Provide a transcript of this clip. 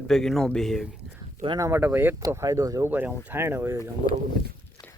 ભેગી ન બેસી શકે. તો એના માટે ભાઈ એક તો ફાયદો છે. ઉપર હું છાંયડે વયો જાઉં, બરોબર મિત્રો.